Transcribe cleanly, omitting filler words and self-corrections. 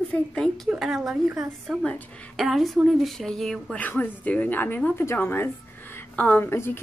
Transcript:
Say thank you, and I love you guys so much. And I just wanted to show you what I was doing. I'm in my pajamas. As you can